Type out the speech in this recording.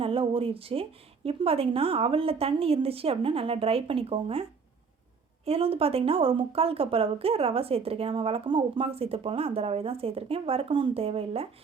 நல்லா ஊறிடுச்சு. இப்போ பார்த்திங்கன்னா அவலில் தண்ணி இருந்துச்சு அப்படின்னா நல்லா ட்ரை பண்ணிக்கோங்க. இதில் வந்து பார்த்திங்கன்னா ஒரு 3/4 கப் அளவுக்கு ரவை சேர்த்துருக்கேன். நம்ம வழக்கமாக உப்புமாவுக்கு சேர்த்துப்போம்ல, அந்த ரவை தான் சேர்த்துருக்கேன். வறுக்கணும்னு தேவையில்லை.